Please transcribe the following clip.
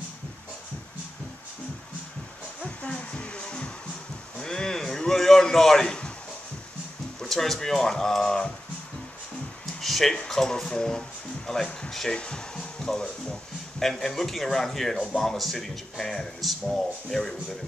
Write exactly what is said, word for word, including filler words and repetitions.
What turns you on? Mmm, you really are naughty. What turns me on? Uh, shape, color, form. I like shape, color, form. And, and looking around here in Obama City in Japan, in this small area we live in.